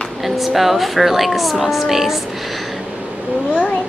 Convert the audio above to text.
Inspo for like a small space.